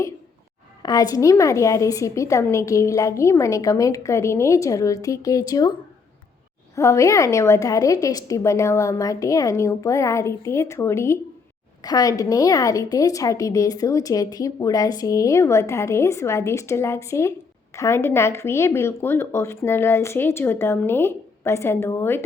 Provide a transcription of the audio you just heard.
આજની મારી આ રેસીપી તમને કેવી લાગી મને કમેન્ટ કરીને જરૂરથી કહેજો. હવે આને વધારે ટેસ્ટી બનાવવા માટે આની ઉપર આ રીતે થોડી ખાંડને આ રીતે છાંટી દેશું, જેથી પૂડા છે એ વધારે સ્વાદિષ્ટ લાગશે. ખાંડ નાખવી એ બિલકુલ ઓપ્શનલ છે, જો તમને પસંદ હોય.